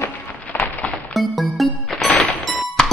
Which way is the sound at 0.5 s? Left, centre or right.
Left.